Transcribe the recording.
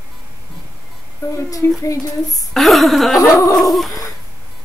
Oh, 2 pages. Oh.